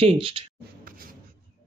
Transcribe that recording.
Changed.